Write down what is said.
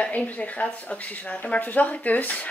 1 plus 1 gratis acties waren. Maar toen zag ik dus